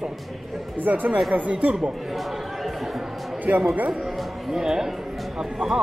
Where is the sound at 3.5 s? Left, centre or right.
Right.